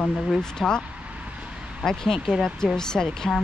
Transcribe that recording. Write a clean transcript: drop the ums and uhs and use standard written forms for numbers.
On the rooftop. I can't get up there to set a camera.